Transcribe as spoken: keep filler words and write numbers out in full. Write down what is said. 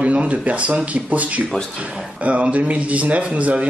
Le nombre de personnes qui postulent. Postulent, ouais. Euh, en deux mille dix-neuf, nous avions